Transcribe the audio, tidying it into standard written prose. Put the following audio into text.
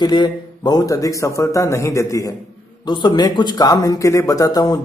के लिए बहुत अधिक सफलता नहीं देती है। दोस्तों, मैं कुछ काम इनके लिए बताता हूँ।